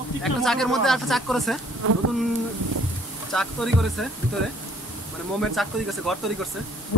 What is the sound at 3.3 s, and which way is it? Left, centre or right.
Speech, centre.